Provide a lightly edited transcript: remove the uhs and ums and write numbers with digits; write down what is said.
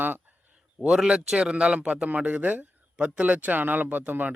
1 லட்சம் இருந்தாலும் பத்த மாட்டேங்குது, 10 லட்சம் ஆனாலும் பத்த மாட்டேங்குது.